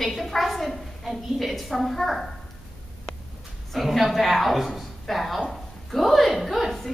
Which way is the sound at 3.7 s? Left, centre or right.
Centre.